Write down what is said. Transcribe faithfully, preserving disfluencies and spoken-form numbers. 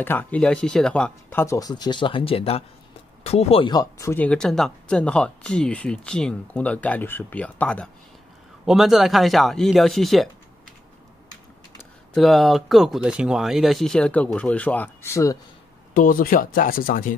看医疗器械的话，它走势其实很简单，突破以后出现一个震荡，震荡后继续进攻的概率是比较大的。我们再来看一下医疗器械这个个股的情况啊，医疗器械的个股，所以说啊是多支票再次涨停。